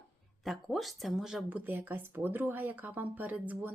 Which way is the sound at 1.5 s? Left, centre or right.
Right.